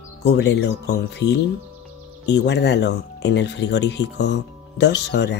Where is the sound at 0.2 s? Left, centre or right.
Left.